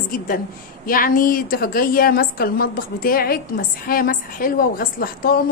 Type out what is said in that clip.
جدا. يعني تروحي جاية ماسكه المطبخ بتاعك، مسحاه مسحه حلوة وغسله حيطانه.